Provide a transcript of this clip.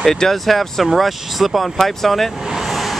It does have some Rush slip-on pipes on it.